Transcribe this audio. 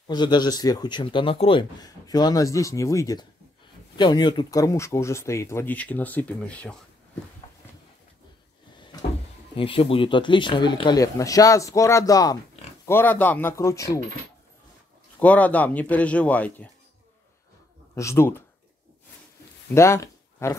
Может, даже сверху чем-то накроем. Все, она здесь не выйдет. Хотя у нее тут кормушка уже стоит. Водички насыпем и все. И все будет отлично, великолепно. Сейчас скоро дам. Скоро дам, накручу. Скоро дам, не переживайте. Ждут. Да?